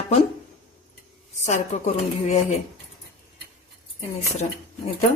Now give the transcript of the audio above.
आपण सारखं करून घेऊया हे मिश्रण, नाही तर.